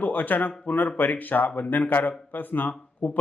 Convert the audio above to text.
अचानक पुनर्परीक्षा बंधनकारक असणं खूपच.